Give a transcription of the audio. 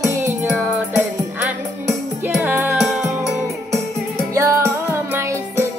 Nghi ngờ tình anh trao, gió mây xin.